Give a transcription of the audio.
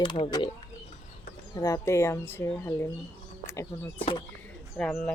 হবে। রাতে আনছে হালিম, এখন হচ্ছে রান্না।